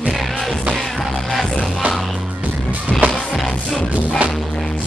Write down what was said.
Can't understand how I lasted so long.